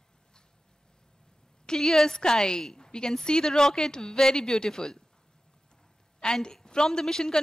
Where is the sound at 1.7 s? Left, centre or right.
Centre.